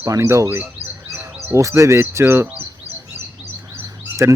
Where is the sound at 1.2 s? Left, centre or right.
Right.